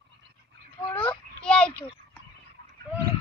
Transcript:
ఇప్పుడు 8.